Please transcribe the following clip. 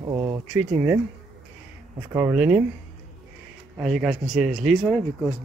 Or treating them with Carbolinium. As you guys can see, there's leaves on it because